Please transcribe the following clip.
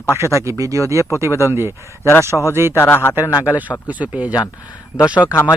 পাশে থাকি ভিডিও দিয়ে, প্রতিবেদন দিয়ে, যারা সহজেই তারা হাতের নাগালে সবকিছু পেয়ে যান। দর্শক, খামারি।